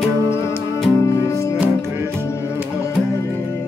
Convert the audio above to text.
Krishna Krishna, Hare.